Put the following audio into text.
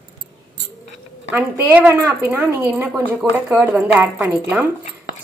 And தேவைன்னா அப்படின்னா நீங்கள் இன்னும் கொஞ்சம் கூட கர்ட் வந்து ஆட் பண்ணிக்கலாம்.